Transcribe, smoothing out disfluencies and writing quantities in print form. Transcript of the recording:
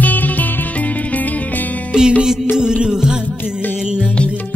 පිවිතුරු හද ළඟ.